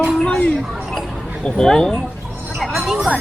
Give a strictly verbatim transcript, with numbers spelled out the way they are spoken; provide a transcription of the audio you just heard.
โอ้โห ถ่ายภาพนิ่งก่อน。